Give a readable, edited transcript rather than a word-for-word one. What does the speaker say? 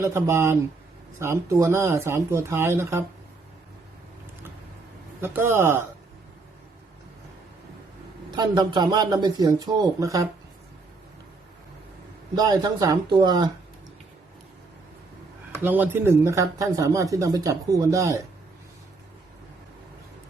รัฐบาล3ตัวหน้า3ตัวท้ายนะครับ แล้วก็ ท่านสามารถนำไปเสี่ยงโชคนะครับ ได้ทั้ง3ตัว รางวัลที่1นะครับ ท่านสามารถที่นำไปจับคู่กันได้